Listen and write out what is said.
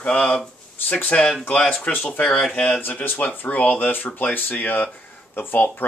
6-head glass crystal ferrite heads. I just went through all this, replaced the Vault Pro.